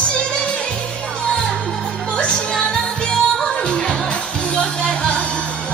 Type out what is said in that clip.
是你，无啥人重要，我该爱。